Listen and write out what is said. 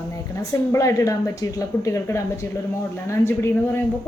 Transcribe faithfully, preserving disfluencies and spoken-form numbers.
വന്നേക്കണത്. സിമ്പിളായിട്ട് ഇടാൻ പറ്റിയിട്ടുള്ള, കുട്ടികൾക്ക് ഇടാൻ പറ്റിയിട്ടുള്ള ഒരു മോഡലാണ്. അഞ്ച് പിടി എന്ന് പറയുമ്പോൾ.